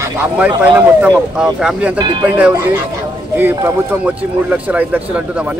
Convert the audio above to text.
ఆ అమ్మాయి పైన మొత్తం ఆ ఫ్యామిలీ అంతా డిపెండ్ అయి ఉంది. ఈ ప్రభుత్వం వచ్చి 3 లక్షలు 5 లక్షలు అంటుంది. అవన్నీ.